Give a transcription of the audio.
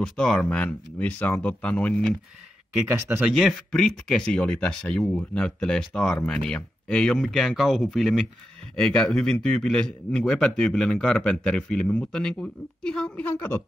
Starman, missä on tota noin niin, kekäs tässä Jeff Bridges oli tässä, juu, näyttelee Starmania. Ei ole mikään kauhufilmi, eikä hyvin niin kuin epätyypillinen Carpenterin filmi, mutta niin kuin ihan.